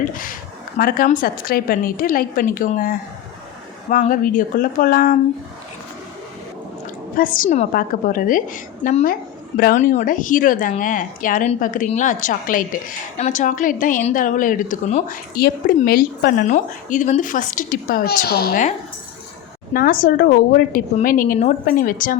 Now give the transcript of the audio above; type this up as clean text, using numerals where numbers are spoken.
மறக்காமல் சப்ஸ்கிரைப் பண்ணிவிட்டு லைக் பண்ணிக்கோங்க. வாங்க வீடியோக்குள்ளே போகலாம். ஃபஸ்ட்டு நம்ம பார்க்க போகிறது நம்ம ப்ரௌனியோட ஹீரோ தாங்க. யாருன்னு பார்க்குறீங்களா? சாக்லேட்டு. நம்ம சாக்லேட் தான் எந்த அளவில் எடுத்துக்கணும், எப்படி மெல்ட் பண்ணணும், இது வந்து ஃபஸ்ட்டு டிப்பாக வச்சுக்கோங்க. நான் சொல்கிற ஒவ்வொரு டிப்புமே நீங்கள் நோட் பண்ணி வச்சா.